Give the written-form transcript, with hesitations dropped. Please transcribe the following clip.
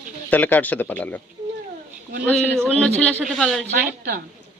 তাহলে কার সাথে পালালো? ওই অন্য ছেলের সাথে পালাচ্ছে।